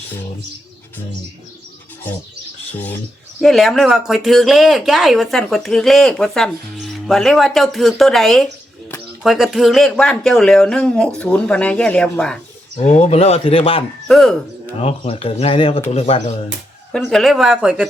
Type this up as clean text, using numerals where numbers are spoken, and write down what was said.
0 1 6 0 ยายแหลมเลยว่าข่อยถือเลขยายว่าซั่นข่อยถือเลขว่าซั่นว่าเลยว่าเจ้าถือตัวใดข่อยก็ถือเลขบ้านเจ้าแล้ว160พะนะยายแหลมว่า โอ้มันแล้วว่าถือเลขบ้าน เออ เอาก็ง่ายเนี่ยก็ตรงเลขบ้านเลย เพิ่นก็เลยว่าข่อยก็